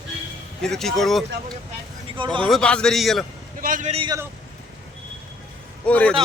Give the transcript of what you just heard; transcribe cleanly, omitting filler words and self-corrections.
কিন্তু কি করবো, কি করবো? ওই বাস বেরিয়ে গেল, বাস বেরিয়ে গেল। ওরে।